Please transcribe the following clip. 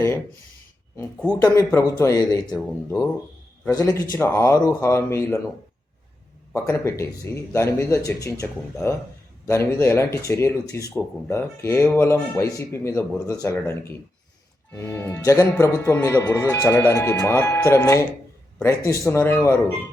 కూటమి ప్రభుత్వం ఏదైతే ఉందో ప్రజలకు ఇచ్చిన 6 హామీలను పక్కన పెట్టేసి దాని మీద చర్చించకుండా, దాని మీద ఎలాంటి చర్యలు తీసుకోకుండా కేవలం వైసీపీ మీద బురద చల్లడానికి, జగన్ ప్రభుత్వం మీద బురద చల్లడానికి మాత్రమే ప్రయత్నిస్తున్నారని వారు.